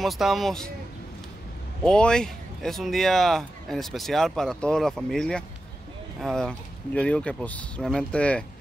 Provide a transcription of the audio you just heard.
¿Cómo estamos? Hoy es un día en especial para toda la familia. Yo digo que pues realmente.